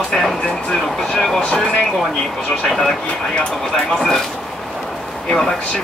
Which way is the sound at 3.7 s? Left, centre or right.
Centre.